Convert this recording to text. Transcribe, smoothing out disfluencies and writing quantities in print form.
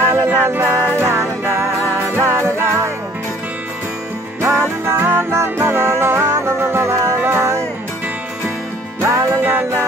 La la la la la la la la la. La la la la la la la la la la la. La la la la.